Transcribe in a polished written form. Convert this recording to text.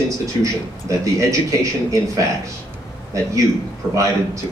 Institution that the education in facts that you provided to